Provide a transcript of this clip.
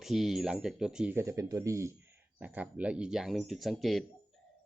T หลังจากตัว T ก็จะเป็นตัว D นะครับ แล้วอีกอย่างหนึ่งจุดสังเกต